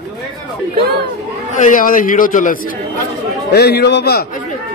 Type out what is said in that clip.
এই আমাদের হিরো চলে এসছে। এই হিরো বাবা।